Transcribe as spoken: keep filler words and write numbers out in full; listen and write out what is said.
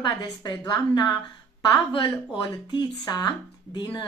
Despre doamna Pavel Oltița din